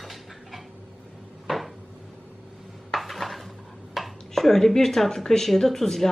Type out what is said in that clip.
Şöyle bir tatlı kaşığı da tuz ilave.